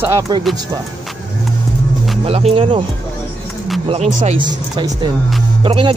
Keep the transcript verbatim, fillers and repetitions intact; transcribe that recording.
Sa upper goods pa. Malaking ano, malaking size, size ten. Pero kinag